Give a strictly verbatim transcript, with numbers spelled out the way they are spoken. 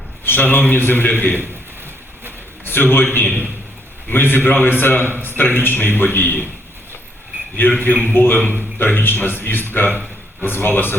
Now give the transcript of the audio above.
Шановні земляки, сьогодні ми зібралися з трагічної події. Гірким болем трагічна звістка озвалася.